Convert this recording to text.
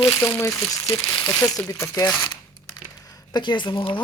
В мисочці. Оце собі таке я замовила.